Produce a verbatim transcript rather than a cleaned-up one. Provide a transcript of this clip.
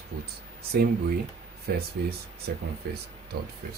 Same way, first phase, second phase, third phase.